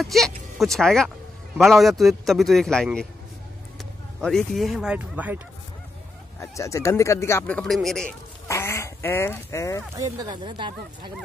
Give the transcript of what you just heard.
बच्चे कुछ खाएगा, बड़ा हो जाए तो तभी तो ये खिलाएंगे। और एक ये है वाइट वाइट। अच्छा अच्छा, गंदे कर दिया आपने कपड़े मेरे। ए, ए, ए।